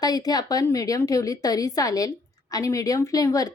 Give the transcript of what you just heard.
आता इथे आपण मीडियम ठेवली तरी चालेल आणि मीडियम फ्लेमवर.